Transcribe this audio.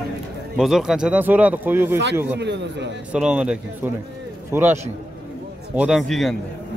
Bozor qanchadan so'radi? Qo'y yo'q, yo'q. 8 milliondan so'radi. Assalomu alaykum, so'rang. So'rashing. Odam kelganda.